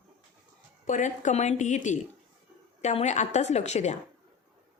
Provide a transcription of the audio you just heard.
परत कमेंट येतील, त्यामुळे आत्ताच लक्ष द्या.